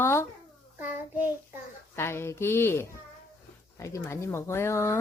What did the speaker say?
딸기가. 딸기. 딸기 많이 먹어요.